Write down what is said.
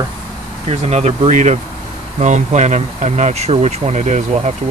Here's another breed of melon plant. I'm not sure which one it is. We'll have to